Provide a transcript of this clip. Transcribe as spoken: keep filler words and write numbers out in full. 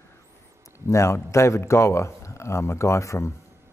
Now, David Gower, um, a guy from